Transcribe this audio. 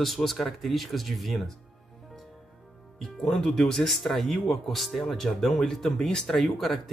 Das suas características divinas. E quando Deus extraiu a costela de Adão, ele também extraiu